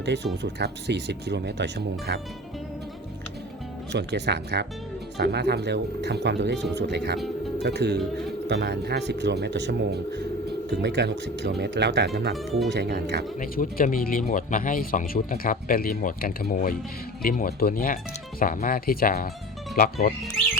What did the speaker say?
ได้สูงสุดครับ 40 กิโลเมตรต่อชั่วโมงครับ ส่วนเกียร์ 3 ครับ สามารถทำความเร็วได้สูงสุดเลยครับ ก็คือประมาณ 50 กิโลเมตรต่อชั่วโมง ถึงไม่เกิน 60 กิโลเมตร แล้วแต่น้ำหนักผู้ใช้งานครับ ในชุดจะมีรีโมทมาให้ 2 ชุดนะครับ เป็นรีโมทกันขโมย รีโมทตัวนี้สามารถที่จะล็อกรถ